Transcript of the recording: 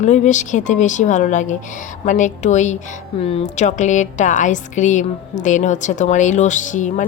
বেশ খেতে বেশি ভালো লাগে। মানে একটু ওই chocolate, ice cream, দেন হচ্ছে তোমার এই লস্যি, মানে।